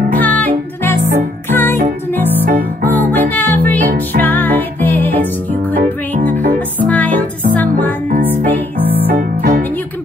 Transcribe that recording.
Kindness, kindness, oh, whenever you try this, you could bring a smile to someone's face. And you can